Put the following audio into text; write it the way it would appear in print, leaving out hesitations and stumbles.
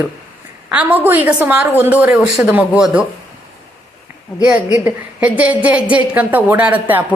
ಆ ಮಗು ಈಗ ಸುಮಾರು 1.5 ವರ್ಷದ ಮಗು. ಅದು ಗಿಡ್ಡ ಹೆಜ್ಜೆ ಹೆಜ್ಜೆ ಹೆಜ್ಜೆ ಇಟ್ಕೊಂತ ಓಡಾಡುತ್ತೆ ಆ.